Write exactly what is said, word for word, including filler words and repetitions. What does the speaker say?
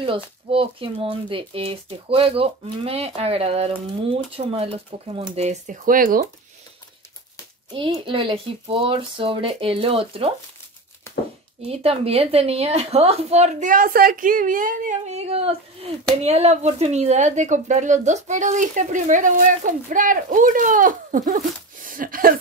Los Pokémon de este juego. Me agradaron mucho más los Pokémon de este juego. Y lo elegí por sobre el otro. Y también tenía... ¡Oh, por Dios! Aquí viene, amigos. Tenía la oportunidad de comprar los dos, pero dije primero voy a comprar uno.